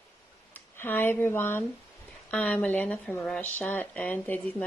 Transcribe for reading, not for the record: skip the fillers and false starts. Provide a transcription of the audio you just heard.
Hi everyone, I'm Elena from Russia and I did my